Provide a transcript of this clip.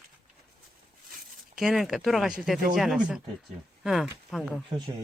걔는 돌아가실 때 되지 않았어? 여기서부터 했지. 어, 방금. 표시.